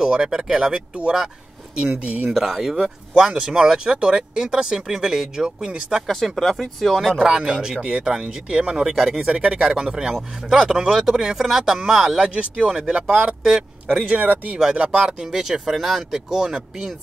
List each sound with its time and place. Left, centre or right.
0.0 s speech: centre
2.0 s speech: right
2.3 s speech: centre
6.0 s speech: centre
7.2 s speech: centre
9.3 s speech: centre
14.0 s speech: right
14.6 s speech: centre